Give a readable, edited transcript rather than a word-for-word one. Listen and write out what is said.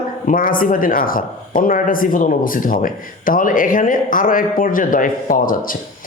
মা সিফাতিন আখার, অন্য একটা সিফত অনুপস্থিত হবে। তাহলে এখানে আরও এক পর্যায়ে দাইফ পাওয়া যাচ্ছে।